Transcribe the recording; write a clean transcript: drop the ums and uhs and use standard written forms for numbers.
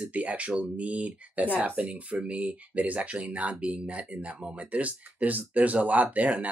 It the actual need that's happening for me that is actually not being met in that moment? There's a lot there, and